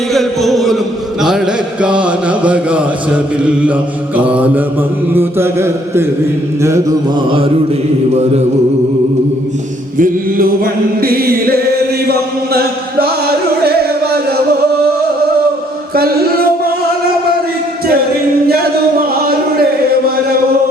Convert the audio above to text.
പോലും നടക്കാൻ അവകാശമില്ല. കാലമങ്ങു തകർത്തെറിഞ്ഞതുമാരുടെ വരവോ? വില്ലുവണ്ടിയിലേറി വന്ന ആരുടെ വരവോ? കല്ലുമാല പറിച്ചെറിഞ്ഞതുമാരുടെ വരവോ?